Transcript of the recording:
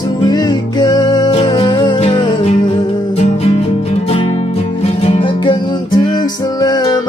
Wika akan untuk selama.